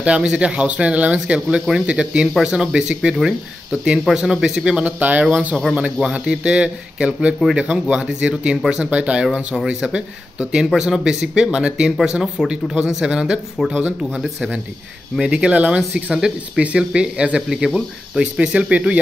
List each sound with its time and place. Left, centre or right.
0.0 s speech: right
4.7 s speech: right
6.0 s speech: centre